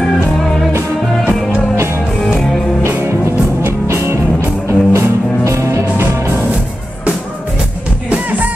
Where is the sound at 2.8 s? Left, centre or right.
Right.